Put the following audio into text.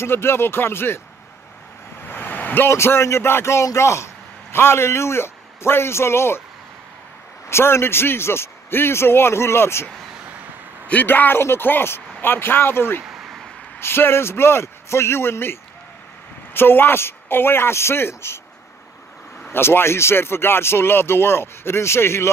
When the devil comes in. Don't turn your back on God. Hallelujah. Praise the Lord. Turn to Jesus. He's the one who loves you. He died on the cross of Calvary, shed his blood for you and me to wash away our sins. That's why he said, for God so loved the world. It didn't say he loved.